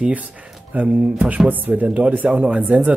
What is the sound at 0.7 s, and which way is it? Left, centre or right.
Speech, right.